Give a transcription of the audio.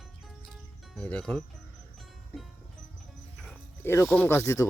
এই দেখুন, এরকম গাছ দিতে।